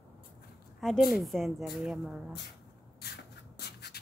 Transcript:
هذا الزنزرية مرة.